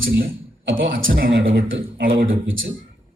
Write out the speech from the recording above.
അപ്പോൾ അച്ഛനാണ് ഇടപെട്ട് അളവെടുപ്പിച്ച്.